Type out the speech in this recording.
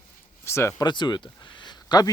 Все, працюєте. Кабіна.